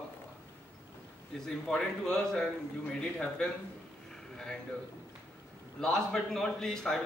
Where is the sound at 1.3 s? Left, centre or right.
Centre.